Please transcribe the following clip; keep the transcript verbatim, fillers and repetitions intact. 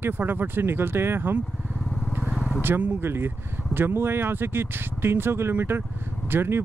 के फटाफट से निकलते हैं हम जम्मू के लिए। जम्मू है यहाँ से कि तीन सौ किलोमीटर जर्नी।